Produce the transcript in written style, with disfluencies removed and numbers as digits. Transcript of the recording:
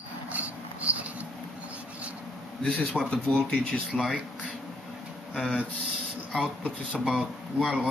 This is what the voltage is like. Its output is about, well,